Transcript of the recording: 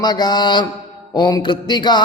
நமக. ஓம் கிருத்திகா.